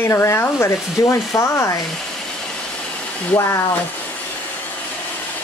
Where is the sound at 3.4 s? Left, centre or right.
Left.